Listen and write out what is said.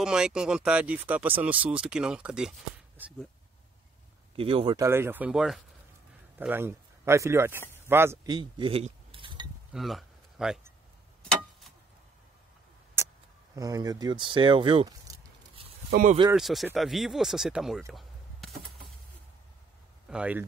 Mais com vontade de ficar passando susto aqui não. Cadê? Segura. Quer ver o Vortala aí? Já foi embora? Tá lá ainda. Vai, filhote. Vaza. Ih, errei. Vamos lá. Vai. Ai, meu Deus do céu, viu? Vamos ver se você tá vivo ou se você tá morto. Ah, ele